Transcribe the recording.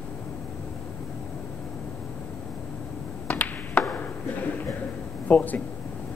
40.